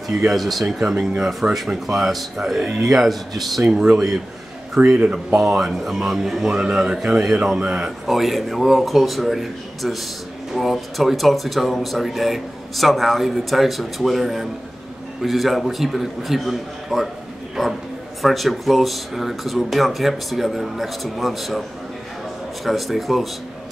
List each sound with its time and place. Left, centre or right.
0.3 s speech: centre
5.0 s speech: right
5.4 s a man's voice: centre
8.1 s speech: centre
22.7 s speech: centre